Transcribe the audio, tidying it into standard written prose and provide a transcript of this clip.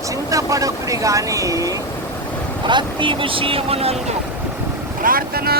చింతపడకుడి గాని ప్రతి విషయమునందు ప్రార్థనా.